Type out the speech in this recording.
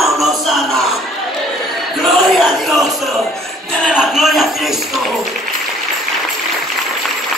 O no sana? Gloria a Dios. Dele la gloria a Cristo.